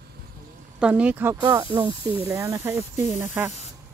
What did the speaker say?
ตอนนี้เขาก็ลงสีแล้วนะคะ FC นะคะ